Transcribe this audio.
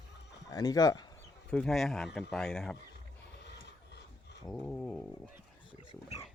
อันนี้ก็เพิ่งให้อาหารกันไปนะครับ โอ้ สวยๆ